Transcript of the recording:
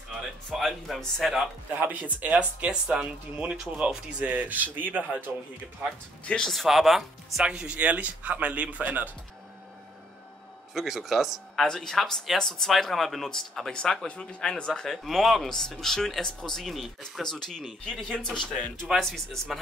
Gerade. Vor allem hier beim Setup. Da habe ich jetzt erst gestern die Monitore auf diese Schwebehalterung hier gepackt. Tisch ist Faber, sage ich euch ehrlich, hat mein Leben verändert. Ist wirklich so krass. Also ich habe es erst so zwei, dreimal benutzt, aber ich sag euch wirklich eine Sache. Morgens mit einem schönen Espressotini, hier dich hinzustellen, du weißt, wie es ist. Man